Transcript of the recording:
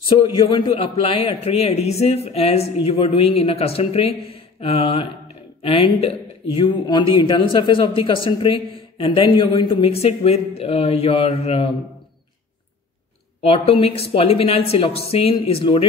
So you're going to apply a tray adhesive as you were doing in a custom tray, and you on the internal surface of the custom tray, and then you're going to mix it with your Automix. Polyvinyl siloxane is loaded.